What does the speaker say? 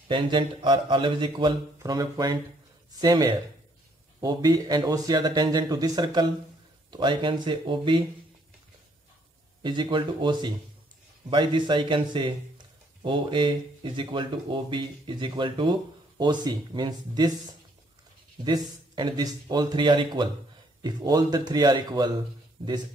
Tangent are always equal from a point. Same here, OB and OC are the tangent to this circle. So I can say OB is equal to OC. By this I can say OA is equal to OB is equal to OC, means this, this and this, all three are equal. If all the three are equal, this